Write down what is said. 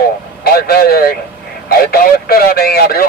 Mais velho aí. Aí tava esperando, hein? Abriu.